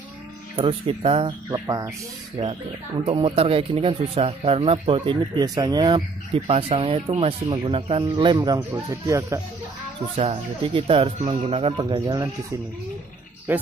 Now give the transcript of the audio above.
Terus kita lepas ya. Untuk mutar kayak gini kan susah karena baut ini biasanya dipasangnya itu masih menggunakan lem Kang Bro, jadi agak susah. Jadi kita harus menggunakan pengganjalan di sini. Oke.